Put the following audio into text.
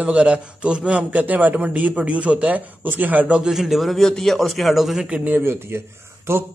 वगैरह, तो उसमें हम कहते हैं vitamin D produce होता है, उसकी हाइड्रोक्सिलेशन लिवर में भी होती है और उसकी हाइड्रोक्सिलेशन किडनी में भी होती है। तो।